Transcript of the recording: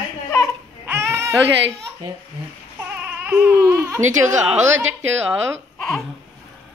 Ok. Như chưa có ở, chắc chưa ở.